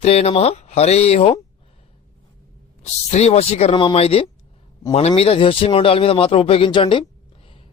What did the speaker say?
నమః. హరి ఓం. స్త్రీ వశీకరణం అమ్మ ఇది. మన మీద ద్వేషంగా ఉండే వాళ్ళ మీద మాత్రం ఉపయోగించండి.